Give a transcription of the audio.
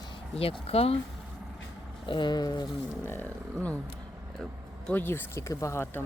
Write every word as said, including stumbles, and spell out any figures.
Яка е, ну, плодів скільки багато.